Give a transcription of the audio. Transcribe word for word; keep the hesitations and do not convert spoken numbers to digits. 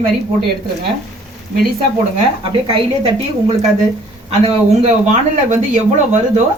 மாதிரி போட்டு எடுத்துருங்க. மெலிசாக போடுங்க. அப்படியே கையிலே தட்டி உங்களுக்கு அது அந்த உங்கள் வானலில் வந்து எவ்வளோ வருதோ.